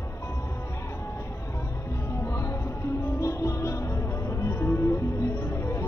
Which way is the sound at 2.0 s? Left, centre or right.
Left.